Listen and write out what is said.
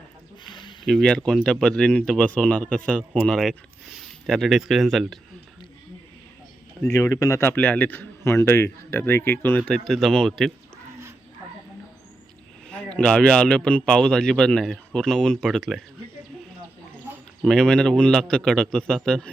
की VR कोणत्या पद्धतीने ते बसवणार, कसं होणार आहे, ते आता डिस्कशन चालते. जेवढी पण आता आपले आलेत मंडळी, त्यात एक एक करून इथं इथे जमा होतील. गावी आलो आहे पण पाऊस अजिबात नाही, पूर्ण ऊन पडतलं आहे. मे महिन्यात ऊन लागतं कडक, तसं आता.